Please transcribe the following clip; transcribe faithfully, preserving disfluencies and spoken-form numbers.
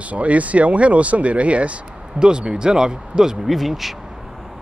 Só esse é um Renault Sandero R S dois mil e dezenove, dois mil e vinte.